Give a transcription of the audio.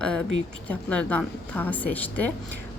Büyük kitaplardan Taha seçti.